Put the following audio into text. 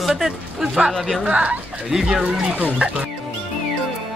Peut-être, pousse pas. Bien. Allez, viens, on n'y pense pas.